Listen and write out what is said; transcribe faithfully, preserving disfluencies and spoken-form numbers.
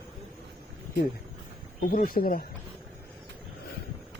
কি রে, উপরে উঠছে কেনা?